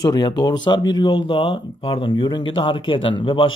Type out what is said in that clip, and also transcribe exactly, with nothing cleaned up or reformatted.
Soruya doğrusal bir yolda, pardon yörüngede hareket eden ve baş